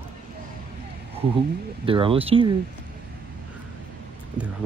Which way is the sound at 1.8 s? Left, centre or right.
Centre.